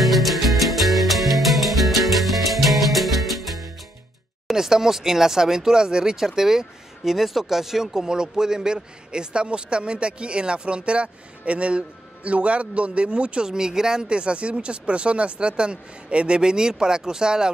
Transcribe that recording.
Estamos en las aventuras de Richard TV y en esta ocasión, como lo pueden ver, estamos justamente aquí en la frontera, en el lugar donde muchos migrantes, así es, muchas personas tratan de venir para cruzar a la